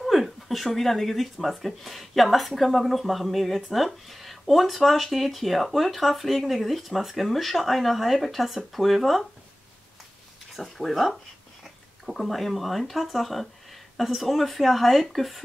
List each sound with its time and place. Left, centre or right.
0.0 s speech: centre
10.5 s speech: centre